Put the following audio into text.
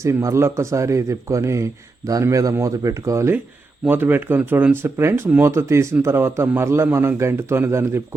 మరలొక్కసారి తిప్పుకొని దాని మీద మూత పెట్టుకోవాలి. మూత పెట్టుకొని చూడండి ఫ్రెండ్స్, మూత తీసిన తర్వాత మరలా మనం గంటితోనే దాన్ని.